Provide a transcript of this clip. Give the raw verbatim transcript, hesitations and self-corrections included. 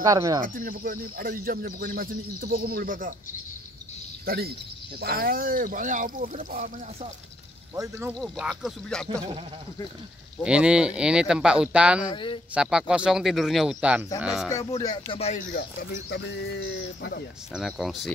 Bakar punya. Mati punya pokok ni, ada hijau punya pokok ni macam ni, itu pokok pun boleh bakar. Tadi. Baik, banyak apa? Kenapa banyak asap? Mari tengok, oh, bakar sebiji atas. Oh. Ini ini tempat hutan, siapa kosong tidurnya hutan. Nah, Sampai sekarang pun dia tambah air juga. Tak boleh, tak boleh padam. Sana kongsi.